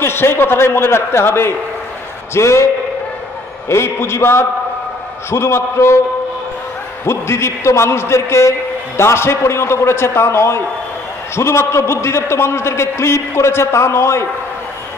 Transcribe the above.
সেই কথাটাই মনে রাখতে হবে যে এই পুঁজিবাদ শুধুমাত্র বুদ্ধিদীপ্ত মানুষদেরকে দাসে পরিণত করেছে তা নয়, শুধুমাত্র বুদ্ধিদীপ্ত মানুষদেরকে ক্লিপ করেছে তা নয়।